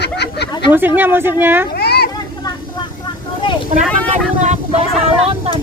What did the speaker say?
Musiknya, musiknya. Kenapa nggak nyuruh aku bawa salon?